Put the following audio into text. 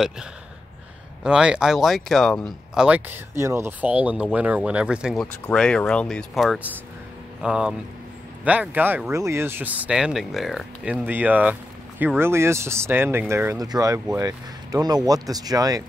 And I like, you know, the fall and the winter when everything looks gray around these parts. That guy really is just standing there in the, he really is just standing there in the driveway. Don't know what this giant